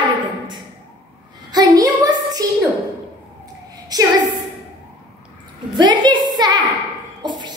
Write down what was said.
Arrogant. Her name was Chinu. She was very sad of